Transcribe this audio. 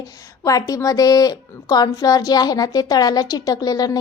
वाटीमध्ये cornflower जे आहे ना ते तळाला चिटकलेलं नाही.